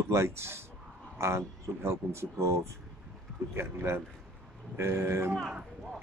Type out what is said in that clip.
Lights and some help and support with getting them.